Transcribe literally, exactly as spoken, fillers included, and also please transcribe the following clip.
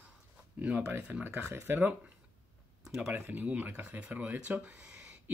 No aparece el marcaje de ferro, no aparece ningún marcaje de ferro de hecho.